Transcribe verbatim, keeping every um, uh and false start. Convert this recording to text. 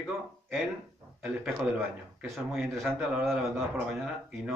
En el espejo del baño, que eso es muy interesante a la hora de levantarnos por la mañana y no.